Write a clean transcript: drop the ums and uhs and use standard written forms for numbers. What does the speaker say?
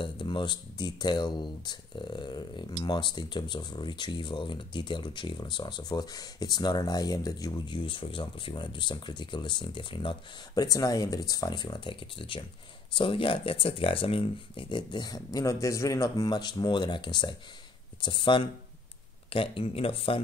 The most detailed monster in terms of retrieval, you know, detailed retrieval and so on and so forth. It's not an IEM that you would use, for example, if you want to do some critical listening, definitely not. But it's an IEM that it's fun if you want to take it to the gym. So yeah, that's it, guys. I mean, you know, there's really not much more than I can say. It's a fun, you know, fun.